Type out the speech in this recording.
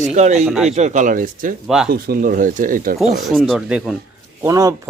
এইটার কালার এসছে, বাহ। খুব সুন্দর হয়েছে এইটার। খুব সুন্দর, দেখুন কোনো।